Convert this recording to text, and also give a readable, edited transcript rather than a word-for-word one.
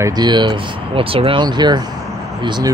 Idea of what's around here. These new